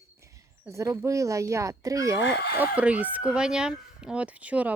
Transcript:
Зробила я три оприскування. От вчора.